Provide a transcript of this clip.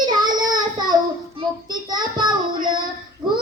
ढाल साऊ मुक्तीचं पाऊल.